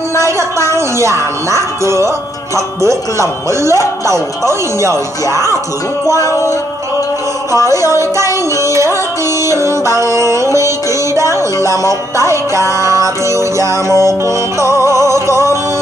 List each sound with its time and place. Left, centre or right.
0.4 s speech: right
4.0 s music: right
7.6 s music: right